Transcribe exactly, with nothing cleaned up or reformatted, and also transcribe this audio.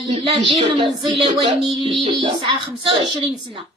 Yella d ilemẓi lawan-nni yesɛa خمسة وعشرين سنة.